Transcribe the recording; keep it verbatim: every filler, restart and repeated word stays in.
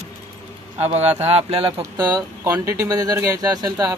हा बघा, आता हा आपल्याला फक्त क्वांटिटीमध्ये जर घ्यायचा असेल तर हा.